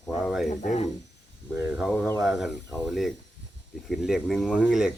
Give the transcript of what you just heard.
ขอไว้ถึงเบอร์เขา เขาว่าคันเขาเลขสิขึ้นเลข 1 บ่ฮือเลข